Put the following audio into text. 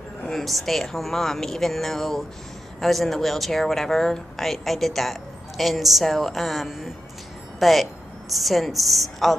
stay-at-home mom, even though I was in the wheelchair or whatever. I did that. And so, but since all